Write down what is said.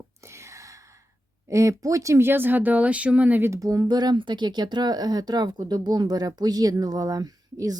Потім я згадала, що в мене від бомбера, так як я травку до бомбера поєднувала із